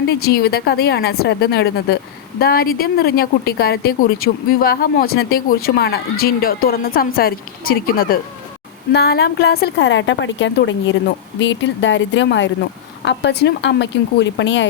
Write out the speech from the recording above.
തന്റെ ജീവിതകഥയാണ് ശ്രദ്ധ നേടുന്നത്. ദാരിദ്ര്യം നിറഞ്ഞ കുട്ടിക്കാലത്തെക്കുറിച്ചും വിവാഹമോചനത്തെക്കുറിച്ചുമാണ് ജിന്റോ തുറന്ന് സംസാരിച്ചിരിക്കുന്നത്. നാലാം ക്ലാസ്സിൽ കരാട്ടെ പഠിക്കാൻ തുടങ്ങിയിരുന്നു. വീട്ടിൽ ദാരിദ്ര്യമായിരുന്നു. അപ്പച്ചനും അമ്മയ്ക്കും കൂലിപ്പണിയായിരുന്നു.